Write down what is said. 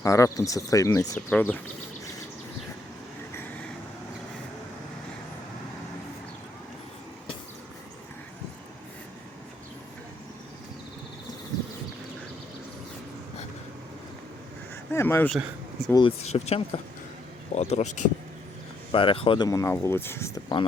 А раптом це таємниця, правда? Ми вже з вулиці Шевченка потрошки переходимо на вулицю Степана.